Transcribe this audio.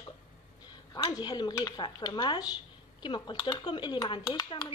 وعندي هالمغيرفه فرماج كما قلت لكم، اللي ما عندهاش تعمل.